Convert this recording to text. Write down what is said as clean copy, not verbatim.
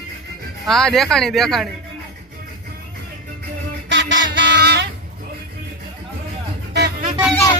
હા, દેખાણી દેખાણી.